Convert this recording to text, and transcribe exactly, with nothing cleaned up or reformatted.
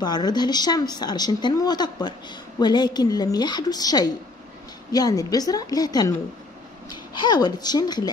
بعرضها للشمس علشان تنمو وتكبر، ولكن لم يحدث شيء، يعني البذرة لا تنمو. حاول تشينغ.